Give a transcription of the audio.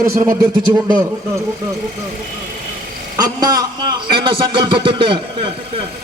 അഭ്യർത്ഥിച്ചുകൊണ്ട് അമ്മ എന്ന സങ്കല്പത്തിന്റെ.